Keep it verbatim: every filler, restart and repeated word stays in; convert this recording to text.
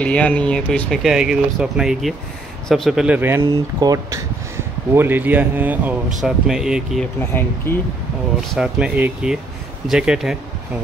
लिया नहीं है। तो इसमें क्या है कि दोस्तों अपना एक ये सबसे पहले रेन कोट वो ले लिया है, और साथ में एक ये अपना हैंकी, और साथ में एक ये जैकेट है।